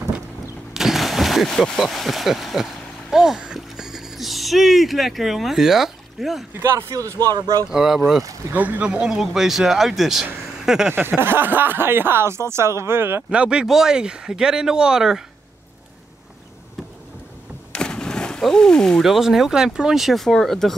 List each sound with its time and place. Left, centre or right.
0.7 s a sound: centre
6.6 s speech: right
7.0 s speech: right
7.7 s speech: centre
8.5 s speech: right
8.8 s speech: centre
10.6 s a sound: centre
10.9 s speech: right
13.3 s speech: centre
17.7 s speech: centre